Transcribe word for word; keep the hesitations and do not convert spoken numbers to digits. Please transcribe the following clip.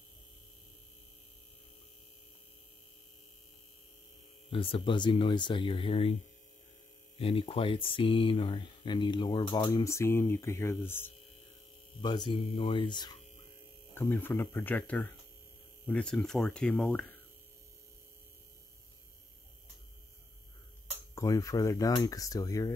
There's the buzzing noise that you're hearing. Any quiet scene or any lower volume scene, you could hear this buzzing noise coming from the projector when it's in four K mode. Going further down, you can still hear it.